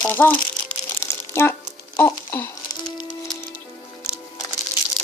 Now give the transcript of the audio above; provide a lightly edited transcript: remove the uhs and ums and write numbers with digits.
그래서 그냥.